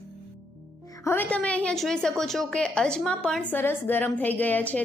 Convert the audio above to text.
હવે તમે અહીંયા જોઈ શકો છો કે અજમા પણ સરસ ગરમ થઈ ગયા છે.